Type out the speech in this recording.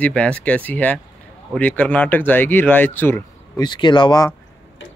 जी भैंस कैसी है। और ये कर्नाटक जाएगी रायचूर। इसके अलावा।